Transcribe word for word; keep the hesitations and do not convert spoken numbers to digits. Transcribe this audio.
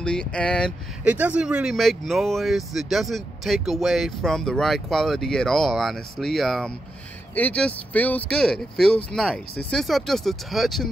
And it doesn't really make noise. It doesn't take away from the ride quality at all, honestly. Um, it just feels good. It feels nice. It sits up just a touch in